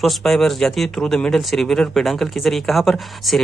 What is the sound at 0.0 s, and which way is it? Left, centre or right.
Speech, centre.